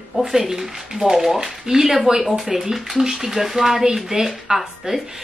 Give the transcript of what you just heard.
Oferi vouă, îi le voi oferi câștigătoarei de astăzi.